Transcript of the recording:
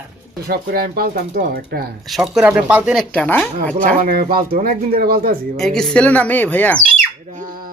শখ করে আমি পালতাম তো একটা। শখ করে আপনি পালতেন একটা না? হ্যাঁ, আচ্ছা। মানে পালতো, অনেকদিন ধরে পালতাছি। এ কি ছেলে না মেয়ে ভাইয়া? এটা।